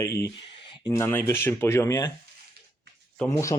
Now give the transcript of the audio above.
I na najwyższym poziomie, to muszą.